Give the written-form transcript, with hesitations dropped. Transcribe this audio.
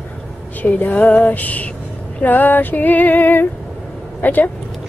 She does. Right there.